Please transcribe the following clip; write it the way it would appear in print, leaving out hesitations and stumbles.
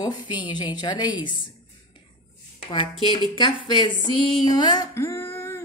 Fofinho, gente, olha isso. Com aquele cafezinho.